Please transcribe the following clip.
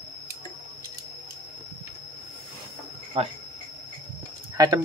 Rồi. 200.